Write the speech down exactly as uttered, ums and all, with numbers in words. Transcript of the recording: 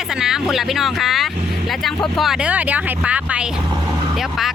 สนามพุ่นละพี่น้องคะแล้วจังพบพ่อเด้อเดี๋ยวให้ป้าไป เดี๋ยวป้า